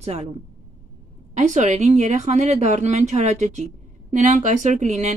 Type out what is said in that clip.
Զալում։ Այս օրերին երեխաները դառնում են չարաճճի։ Նրանք այսօր կլինեն։